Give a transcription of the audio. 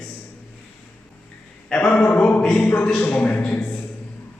এবার করব বি প্রতিসম ম্যাট্রিক্স।